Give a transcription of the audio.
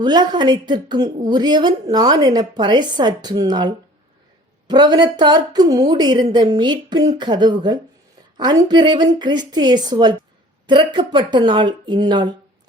உலக அனைத்திற்கும் உரியவன் நான் என பறைசாற்றும் நாள். புறவினத்தார்க்கு மூடியிருந்த மீட்பின் கதவுகள் அன்பிறைவன் கிறிஸ்து இயேசுவால் திறக்கப்பட்ட நாள் இந்நாள்.